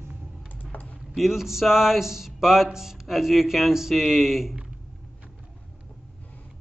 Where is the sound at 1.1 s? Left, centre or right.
Centre.